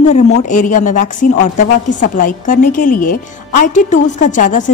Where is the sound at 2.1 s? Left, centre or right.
Left.